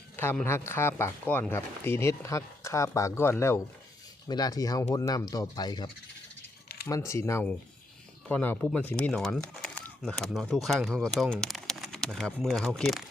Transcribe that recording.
ถ้ามันหักคาปากก้อนครับ ตีนเห็ดหักคาปากก้อนแล้ว เวลาที่เฮาหดน้ำต่อไปครับ มันสิเน่า พอเน่าปุ๊บมันสิมีหนอนนะครับเนาะ ทุกครั้งเฮาก็ต้องนะครับ เมื่อเฮาเก็บ